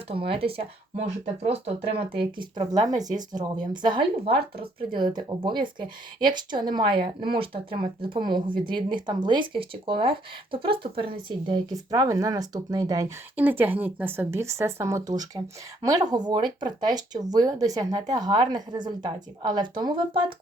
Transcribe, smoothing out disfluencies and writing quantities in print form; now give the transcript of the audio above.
Втомитися, можете просто отримати якісь проблеми зі здоров'ям. Взагалі варто розподілити обов'язки. Якщо не можете отримати допомогу від рідних, там, близьких чи колег, то просто перенесіть деякі справи на наступний день і не тягніть на собі все самотужки. Мир говорить про те, що ви досягнете гарних результатів, але в тому випадку,